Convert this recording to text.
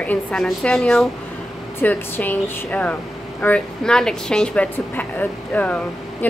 In San Antonio to exchange, or not exchange, but to